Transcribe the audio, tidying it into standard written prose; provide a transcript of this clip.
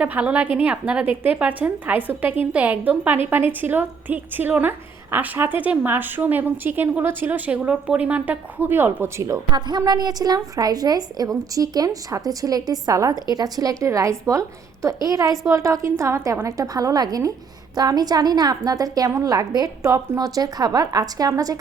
ভালো লাগেনি। আপনারা দেখতেই পারছেন থাই স্যুপটা কিন্তু একদম পানি পানি ছিল, ঠিক ছিল না। আর সাথে যে মাশরুম এবং চিকেনগুলো ছিল সেগুলোর পরিমাণটা খুবই অল্প ছিল। সাথে আমরা নিয়েছিলাম ফ্রাইড রাইস এবং চিকেন, সাথে ছিল একটি সালাদ, এটা ছিল একটি রাইস বল। তো এই রাইস বলটাও কিন্তু আমার তেমন একটা ভালো লাগেনি। তো আমি জানি না আপনাদের কেমন লাগবে টপ নচের খাবার। আজকে আমরা যে